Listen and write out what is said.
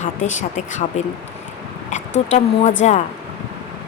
ভাতের সাথে খাবেন, এতটা মজা।